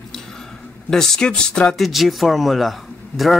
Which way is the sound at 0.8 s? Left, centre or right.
Centre.